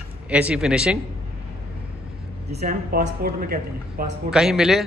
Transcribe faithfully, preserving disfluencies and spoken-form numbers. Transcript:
ऐसी फिनिशिंग जिसे हम पासपोर्ट में कहते हैं, पासपोर्ट कहीं मिले।